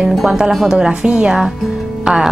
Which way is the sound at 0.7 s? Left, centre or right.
Centre.